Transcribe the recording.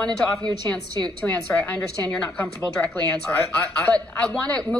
Wanted to offer you a chance to answer it. I understand you're not comfortable directly answering, but I want to move.